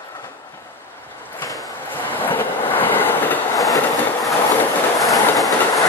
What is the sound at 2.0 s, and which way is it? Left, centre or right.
Train, left.